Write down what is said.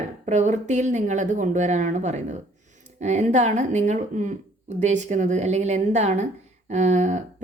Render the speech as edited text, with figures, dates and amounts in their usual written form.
പ്രവൃത്തിയിൽ നിങ്ങളത് കൊണ്ടുവരാനാണ് പറയുന്നത്. എന്താണ് നിങ്ങൾ ഉദ്ദേശിക്കുന്നത്, അല്ലെങ്കിൽ എന്താണ്?